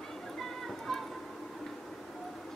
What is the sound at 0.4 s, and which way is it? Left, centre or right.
Music, centre.